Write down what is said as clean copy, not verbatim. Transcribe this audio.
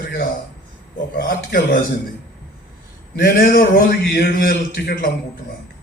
ఒక ఆర్టికల్ రాసింది. నేనేదో రోజుకి 7,000 టికెట్లు అమ్ముకుంటున్నాను.